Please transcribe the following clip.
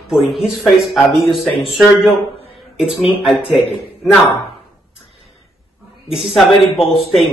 Put in his face a video saying, "Sergio, it's me, I take it." Now, this is a very bold statement.